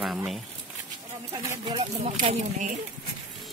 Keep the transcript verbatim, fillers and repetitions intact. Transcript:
Rame. Ora misalnya delok demok banyune.